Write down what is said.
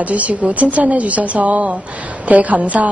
봐주시고 칭찬해 주셔서 되게 감사하고.